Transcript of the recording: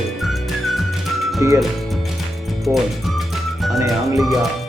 CL phone అనే ఆంగ్లేయ.